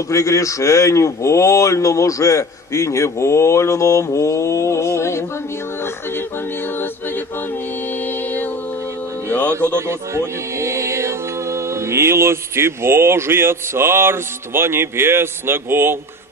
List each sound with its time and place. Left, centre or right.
0.1 s speech: left
5.8 s a capella: left
9.8 s music: right